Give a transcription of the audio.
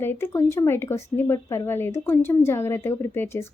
అయితే కొంచెం బయటకు వస్తుంది, బట్ పర్వాలేదు, కొంచెం జాగ్రత్తగా ప్రిపేర్ చేసుకో.